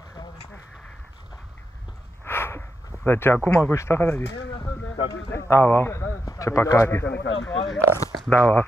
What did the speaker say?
دا چاکو ما کوشتا خدا جی۔ آو، آو۔ چپکاری۔ دا واخ۔